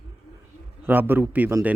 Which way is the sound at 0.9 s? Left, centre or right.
Right.